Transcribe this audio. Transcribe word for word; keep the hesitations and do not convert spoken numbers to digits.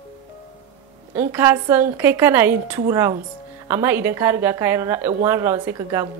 In ka san kai kana yin two rounds, amma idan ka riga ka yi one round, sai ka ga.